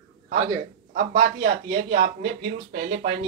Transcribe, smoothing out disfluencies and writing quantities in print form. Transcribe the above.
आगे अब बात ये आती है कि आपने फिर उस पहले पानी।